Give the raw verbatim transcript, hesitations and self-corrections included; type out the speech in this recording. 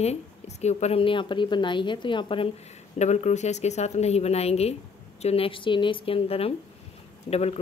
इसके ऊपर हमने यहाँ पर ये बनाई है, तो यहाँ पर हम डबल क्रोशिया इसके साथ नहीं बनाएंगे। जो नेक्स्ट चेन है इसके अंदर हम डबल।